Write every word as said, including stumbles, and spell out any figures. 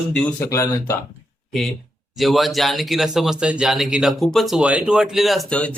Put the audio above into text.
देऊ शकला नव्हता. हे जेव्हा जानकीला समजतं, जानकीला खूपच वाईट वाटलेलं असतं.